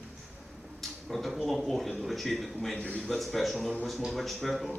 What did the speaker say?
Протоколом огляду речей, документів від 21.08.24.